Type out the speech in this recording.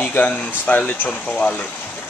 Vigan style lechon kawali.